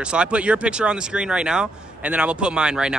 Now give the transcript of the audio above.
So I put your picture on the screen right now, and then I'm gonna put mine right now.